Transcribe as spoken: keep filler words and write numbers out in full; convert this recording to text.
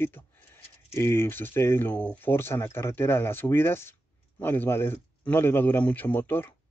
Y si ustedes lo forzan a carretera a las subidas, no les va a, no les va a durar mucho el motor.